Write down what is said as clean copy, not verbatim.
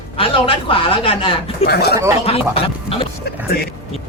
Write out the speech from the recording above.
อ่ะลงด้านขวาแล้วกันอ่ะ